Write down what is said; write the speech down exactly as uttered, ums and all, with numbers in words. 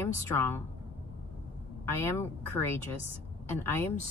Am strong, I am courageous, and I am